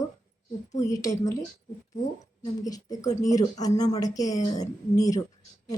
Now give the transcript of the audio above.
ಉಪ್ಪು ಈ ಟೈಮಲ್ಲಿ ಉಪ್ಪು, ನಮ್ಗೆ ಎಷ್ಟು ಬೇಕೋ ನೀರು, ಅನ್ನ ಮಾಡೋಕ್ಕೆ ನೀರು.